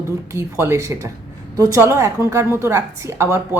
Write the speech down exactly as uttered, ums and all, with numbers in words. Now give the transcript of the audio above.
দূর কী ফলে সেটা। তো চলো এখনকার মতো রাখছি, আবার।